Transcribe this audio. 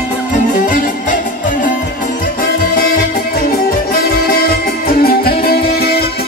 (no speech)